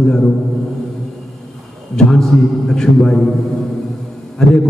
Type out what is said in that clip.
గారు, ఝాన్సీ లక్ష్మీబాయి, అదే.